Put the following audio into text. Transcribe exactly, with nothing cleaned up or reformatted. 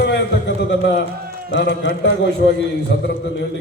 ಅಂತಕ್ಕಂಥದ್ದನ್ನ ನಾನು ಘಂಟಾಘೋಷವಾಗಿ ಈ ಸಂದರ್ಭದಲ್ಲಿ ಹೇಳಿ.